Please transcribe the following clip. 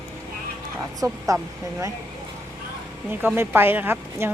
ร้านส้มตำเห็นไหม นี่ก็ไม่ไปนะครับยัง